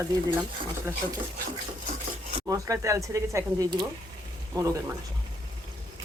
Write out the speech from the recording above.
দিয়ে দিলাম মশলার সাথে। মশলার তেল ছেড়ে গেছে, এখন দিয়ে দিব মোরগের মাংস।